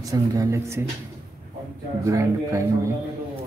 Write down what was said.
Samsung Galaxy grand prime में।